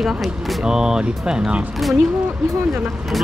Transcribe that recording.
が入ってる。あー、立派やな。でも日本じゃなくて。